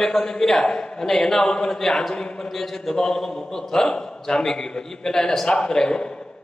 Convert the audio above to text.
વખતે કર્યા અને એના ઉપર જે આંજણી ઉપર જે છે દવાઓનો મોટો થર જામી ગયેલો, એ પેલા એને સાફ કરાવ્યો.